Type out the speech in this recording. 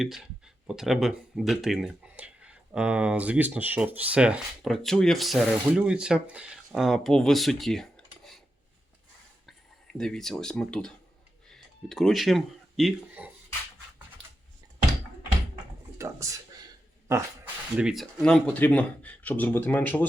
Під потреби дитини. Звісно, що все працює, все регулюється по висоті. Дивіться, ось ми тут відкручуємо і. Так. Дивіться, нам потрібно, щоб зробити меншу висоту.